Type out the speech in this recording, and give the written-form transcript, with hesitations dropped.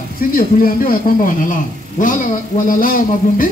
Si ndio? Tuliambiwa ya kwamba wanalala, wala walalao mavumbi.